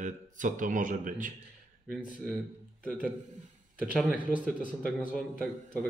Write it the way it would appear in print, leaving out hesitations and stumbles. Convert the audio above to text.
Co to może być? Więc te czarne chrusty to są tak zwane, to tak